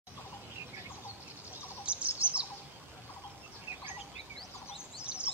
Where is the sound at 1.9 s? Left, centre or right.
Centre.